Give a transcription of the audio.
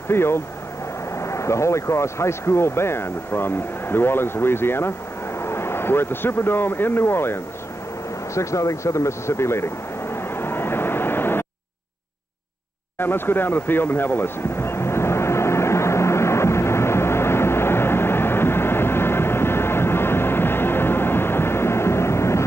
Field, the Holy Cross High School Band from New Orleans, Louisiana. We're at the Superdome in New Orleans. 6-0 Southern Mississippi leading. And let's go down to the field and have a listen.